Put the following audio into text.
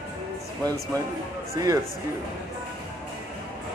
Smile, smile. See here, see here.